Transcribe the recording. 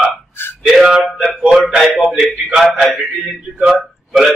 There are the four type of electric car: hybrid electric car, plug.